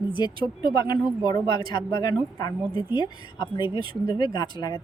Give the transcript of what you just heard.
নিজের ছোট্ট বাগান হোক, বড় ছাদ বাগান হোক, তার মধ্যে দিয়ে আপনারা এইভাবে সুন্দরভাবে গাছ লাগাতে।